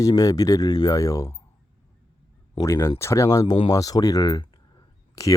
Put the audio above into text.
의 미래를 위하여 우리는 처량한 목마 소리를.